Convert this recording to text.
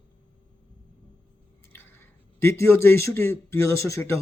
তৃতীয় যে ইস্যুটি প্রিয় দর্শক, সেটা